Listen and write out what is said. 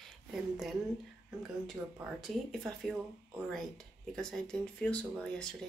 And then I'm going to a party if I feel alright, because I didn't feel so well yesterday.